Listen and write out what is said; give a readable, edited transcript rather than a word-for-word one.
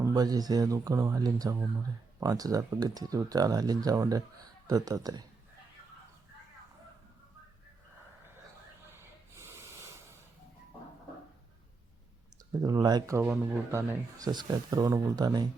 અંબાજી છે, ઘણું હાલીને જવાનું રહે. 5000 પગથિયું જેવું ચાલ હાલીને જવાનું રહે દત્તાત્રેય. મિત્રો, લાઈક કરવાનું ભૂલતા નહીં, સબસ્ક્રાઈબ કરવાનું ભૂલતા નહીં.